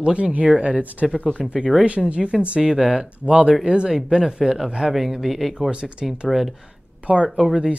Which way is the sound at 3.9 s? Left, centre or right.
Centre.